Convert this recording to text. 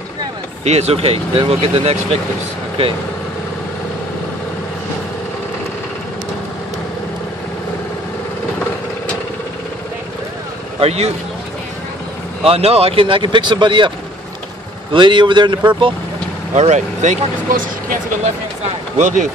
He is, okay. Then we'll get the next victims. Okay. Are you? No, I can pick somebody up. The lady over there in the purple? All right, thank you. Park as close as you can to the left-hand side. Will do.